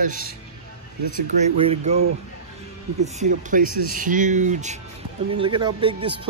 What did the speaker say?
It's a great way to go. You can see the place is huge. I mean, look at how big this place.